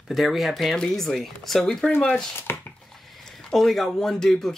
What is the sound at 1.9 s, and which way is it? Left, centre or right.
Speech, centre.